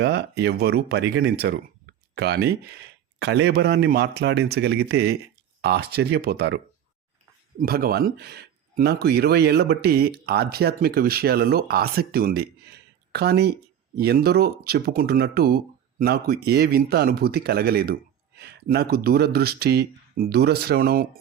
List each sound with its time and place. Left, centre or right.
0.0 s speech: right
7.6 s speech: right